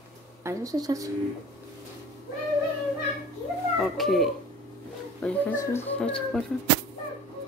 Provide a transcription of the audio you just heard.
Okay.